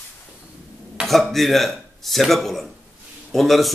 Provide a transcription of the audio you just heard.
Katline sebep olan, onları